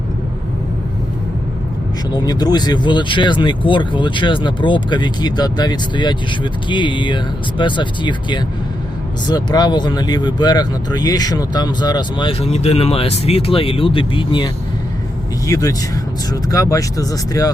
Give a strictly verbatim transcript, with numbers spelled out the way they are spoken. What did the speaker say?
Шановні друзі, величезний корк, величезна пробка, в якій да- навіть стоять і швидкі, і спецавтівки з правого на лівий берег на Троєщину. Там зараз майже ніде немає світла, і люди бідні їдуть. От швидка, бачите, застрягла.